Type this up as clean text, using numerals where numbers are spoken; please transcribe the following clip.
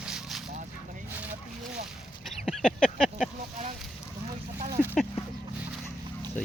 Basig mahimo nga tiyo ah. Tuslok alang tumoy sa talong. So.